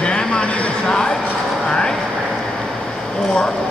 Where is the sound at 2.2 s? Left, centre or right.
Centre.